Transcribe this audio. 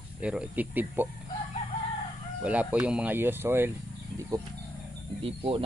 Pero effective po. Wala po yung mga used oil. Hindi po.